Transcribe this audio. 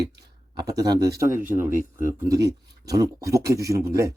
아파트 사람들 시청해주시는 우리 그 분들이 저는 구독해주시는 분들의.